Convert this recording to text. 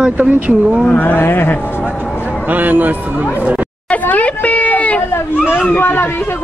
Está bien chingón. Ah, no, esto no. ¡Skippy!